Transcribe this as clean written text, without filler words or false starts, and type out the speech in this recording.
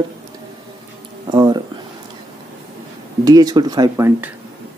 और dH equal to 5.